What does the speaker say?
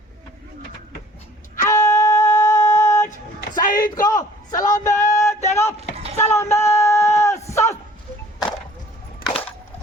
शहीद को सलाम देगा, सलाम।